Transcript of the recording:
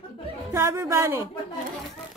To everybody.